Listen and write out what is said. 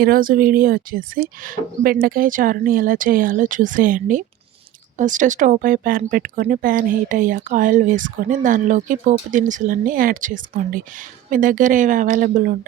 ఈరోజు వీడియో వచ్చేసి బెండకాయ చారుని ఎలా చేయాలో చూసేయండి. ఫస్ట్ స్టవ్ పై ప్యాన్ పెట్టుకొని ప్యాన్ హీట్ అయ్యాక ఆయిల్ వేసుకొని దానిలోకి పోపు దినుసులన్నీ యాడ్ చేసుకోండి. మీ దగ్గర ఏవి అవైలబుల్ ఉంటే.